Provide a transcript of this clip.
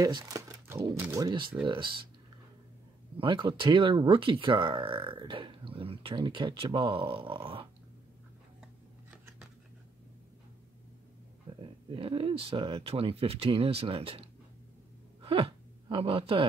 Oh, what is this? Michael Taylor rookie card. I'm trying to catch a ball. It is 2015, isn't it? Huh, how about that?